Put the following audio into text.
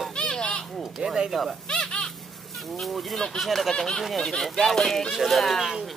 Iya. Mantap. Ini, Pak. Oh, jadi lokusnya ada kacang hijaunya gitu ya? Masih ada.